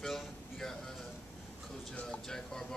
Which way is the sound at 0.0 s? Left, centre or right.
Centre.